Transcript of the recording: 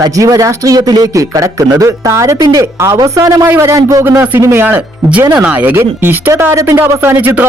സജീവ രാഷ്ട്രീയത്തിലേക്ക് കടക്കുന്നത്. താരത്തിന്റെ അവസാനമായി വരാൻ പോകുന്ന സിനിമയാണ് ജനനായകൻ. ഇഷ്ടതാരത്തിന്റെ അവസാന ചിത്രം.